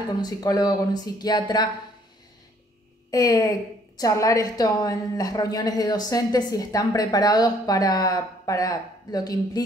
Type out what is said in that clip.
Con un psicólogo, con un psiquiatra, charlar esto en las reuniones de docentes si están preparados para lo que implica.